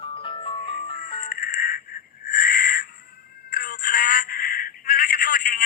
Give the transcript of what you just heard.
ครูคะ ไม่รู้จะพูดยังไง